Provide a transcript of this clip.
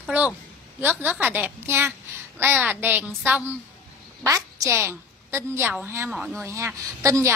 Luôn, rất rất là đẹp nha. Đây là đèn sông Bát Tràng tinh dầu ha mọi người ha. Tinh dầu.